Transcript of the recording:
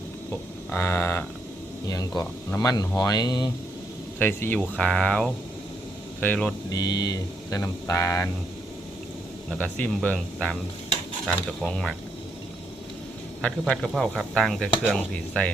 อิหยังเกาะน้ำมันหอย ใส่ซีอิ๊วขาว ใส่รสดี ใส่น้ำตาล แล้วก็ซิมเบิ่งตามเจ้าของมัก ผัดคือผัดกะเพราครับ ต่างแต่เครื่องที่ใส่